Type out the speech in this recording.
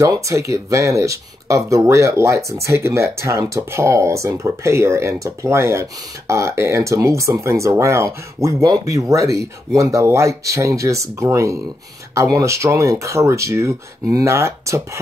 Don't take advantage of the red lights and taking that time to pause and prepare and to plan and to move some things around, we won't be ready when the light changes green. I want to strongly encourage you not to